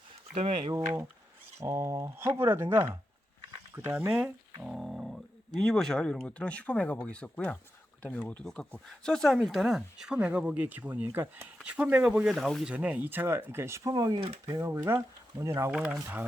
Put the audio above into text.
그 다음에 요 허브라든가 그 다음에 유니버셜 이런 것들은 슈퍼 메가보기 있었고요. 그 다음에 이것도 똑같고, 서스암이 일단은 슈퍼 메가보기의 기본이에요. 그러니까 슈퍼 메가보기가 나오기 전에 이 차가, 그러니까 슈퍼 메가보기가 먼저 나오고 난 다음.